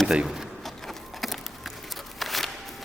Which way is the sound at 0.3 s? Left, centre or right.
Centre.